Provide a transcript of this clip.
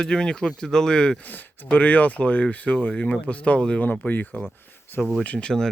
Тоді мені хлопці дали з Переяслава і все, і ми поставили, і вона поїхала. Все було чинчинарем.